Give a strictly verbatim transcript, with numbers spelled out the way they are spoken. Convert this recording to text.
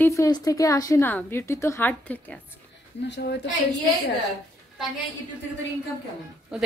Face থেকে আসে না, বিউটি তো হার্ট থেকে আসে। না, সবাই তো ফেস থেকে আসে। তানিয়া, ইউটিউব থেকে তোর ইনকাম কেমন?